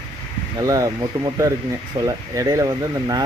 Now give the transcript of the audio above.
நல்லா மொட்டு மொட்டாக இருக்குங்க சொலை. இடையில வந்து இந்த